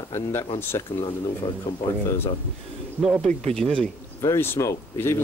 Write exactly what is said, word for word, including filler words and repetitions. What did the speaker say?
And that one's second London, also yeah, combined Thurso. Not a big pigeon, is he? Very small. He's even